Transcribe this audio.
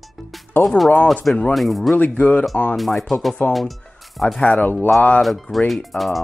Overall, it's been running really good on my Pocophone. I've had a lot of great